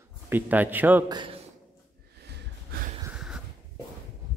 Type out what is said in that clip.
Пятачок.